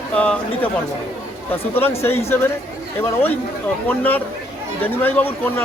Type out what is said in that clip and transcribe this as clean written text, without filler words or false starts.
নিতে পারবো না। তা সুতরাং সেই হিসেবে এবার ওই কন্যার, যে নিমাইবাবুর কন্যার।